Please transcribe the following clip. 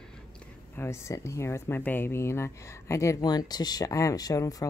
I was sitting here with my baby, and I did want to show, I haven't showed him for a